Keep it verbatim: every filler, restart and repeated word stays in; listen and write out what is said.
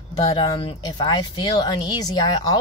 But um, if I feel uneasy, I